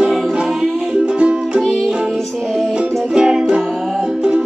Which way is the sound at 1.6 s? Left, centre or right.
Centre.